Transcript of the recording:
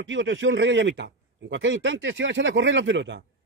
Atención, Rey y a mitad. En cualquier instante se va a echar a correr la pelota.